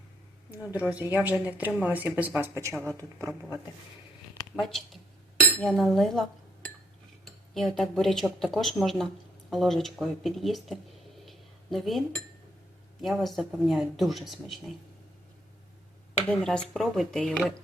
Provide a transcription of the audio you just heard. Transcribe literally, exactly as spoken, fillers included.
Ну, друзі, я вже не втрималась і без вас почала тут пробувати. Бачите, я налила. І отак бурячок також можна ложечкою під'їсти. Но він, я вас запевняю, дуже смачний. Один раз спробуйте, і ви.